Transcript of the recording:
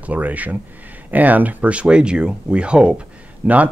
Declaration, and persuade you, we hope, not.